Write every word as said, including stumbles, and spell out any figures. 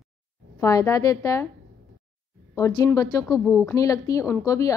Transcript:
फ़ायदा देता है। और जिन बच्चों को भूख नहीं लगती उनको भी।